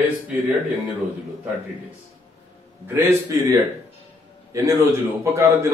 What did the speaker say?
Grace period ఎన్ని రోజులు? 30 days. Grace period ఎన్ని రోజులు? ఉపకార.